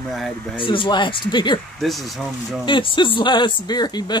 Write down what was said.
I had to behave. It's his last beer. This is humdrum. It's his last beer. He better.